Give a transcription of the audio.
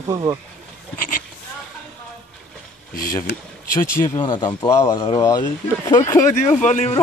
Ježiš, čo ti jebe, ona tam pláva normálne. Kokot, jebaný.